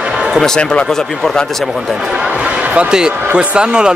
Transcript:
Come sempre la cosa più importante, siamo contenti. Infatti quest'anno la